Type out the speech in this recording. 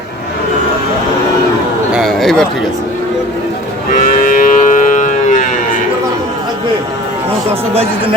হ্যাঁ, এইবার ঠিক আছে। থাকবে কোনো দর্শক ভাই যদি।